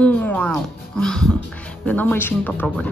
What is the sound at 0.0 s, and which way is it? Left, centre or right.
Speech, centre.